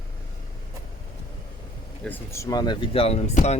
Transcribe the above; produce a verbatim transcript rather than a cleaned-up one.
Jest utrzymane w idealnym stanie.